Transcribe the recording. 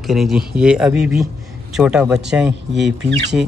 करें जी, ये अभी भी छोटा बच्चा है, ये पीछे।